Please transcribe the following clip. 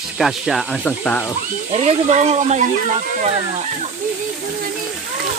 Kasya ang isang tao. Eh, kasi baka mo mainit na. Hawakan mo nga.